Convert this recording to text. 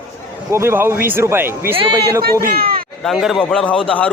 कोबी भाव 20 रुपये, 20 रुपये किलो कोबी. डांगर भोपळा भाव 10.